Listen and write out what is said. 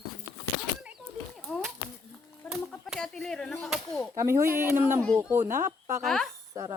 Ikaw din eh, oh. Para makapati Ate Lira, nakaupo. Kami ho'y iinom ng buko. Napakasarap.